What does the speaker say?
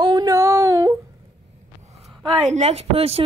Oh no! Alright, next person.